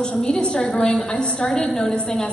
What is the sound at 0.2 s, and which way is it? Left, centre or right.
Speech, left.